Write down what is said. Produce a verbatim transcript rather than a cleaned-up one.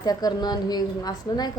त्या करणं आणि हे असलं नाही.